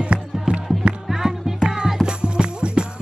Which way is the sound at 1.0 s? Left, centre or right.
Centre.